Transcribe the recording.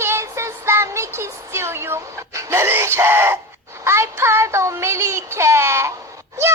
Seslenmek istiyorum. Melike! Ay pardon Melike.